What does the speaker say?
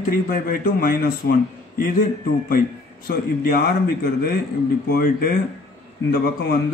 3 pi by 2 minus 1, இது 2 by. So இப்படி ஆரம்பிக்கிறது, இப்படி போயிட்டு இந்த பக்கம் வந்து.